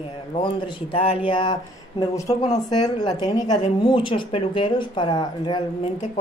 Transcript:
Londres, Italia. Me gustó conocer la técnica de muchos peluqueros para realmente.